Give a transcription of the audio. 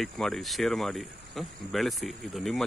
Like ಮಾಡಿ, share ಮಾಡಿ, ಬೆಳೆಸಿ. ಇದು ನಿಮ್ಮ.